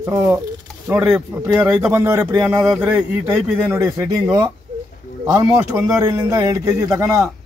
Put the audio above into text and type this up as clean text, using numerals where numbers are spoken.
So ನೋಡ್ರಿ ಪ್ರಿಯ ರೈತ ಬಂದವರೇ, ಪ್ರಿಯ ಅನ್ನೋದಾದರೆ ಈ ಟೈಪ್ ಇದೆ ನೋಡಿ ಸೆಟ್ಟಿಂಗು. ಆಲ್ಮೋಸ್ಟ್ 1.5ರಿಂದ 2 kg ತಕನ.